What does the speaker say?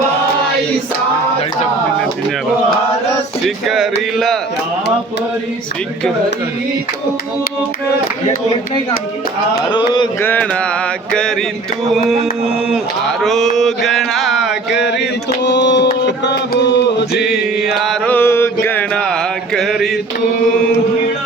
स्वीकारिला आरोगणा करी तू, आरोगणा करी तू प्रभुजी, आरोगणा करी तू.